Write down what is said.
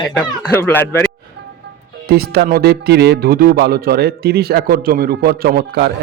একটা ফ্ল্যাট বাড়ি। তিস্তা নদীর তীরে ধুধু বালুচরে 30 একর জমির উপর চমৎকার।